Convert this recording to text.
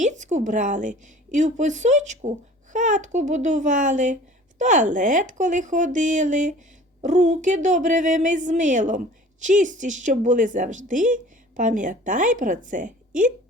Міцку брали і у пісочку хатку будували, в туалет коли ходили, руки добре вимий з милом, чисті, щоб були завжди, пам'ятай про це і.